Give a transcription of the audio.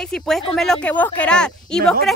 Si puedes comer lo que vos querás. Y vos crees.